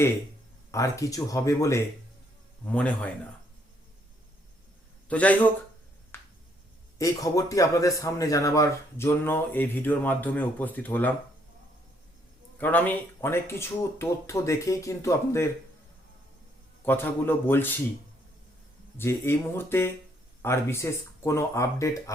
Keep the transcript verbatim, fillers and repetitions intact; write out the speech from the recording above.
আর কিছু হবে বলে মনে হয় না। তো যাই হোক, এই খবরটি আপনাদের সামনে জানাবার জন্য এই ভিডিওর মাধ্যমে উপস্থিত হলাম, কারণ আমি অনেক কিছু তথ্য দেখেই কিন্তু আপনাদের কথাগুলো বলছি যে এই মুহূর্তে আর বিশেষ কোনো আপডেট।